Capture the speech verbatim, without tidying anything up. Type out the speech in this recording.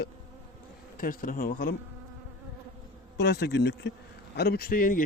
Ters tarafına bakalım. Burası da günlüklü. Arı bu çiteye yeni geçti.